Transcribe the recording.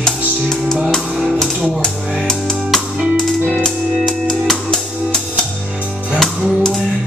Stand by the doorway. Remember when?